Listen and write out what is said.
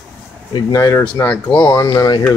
Igniter's not glowing, then I hear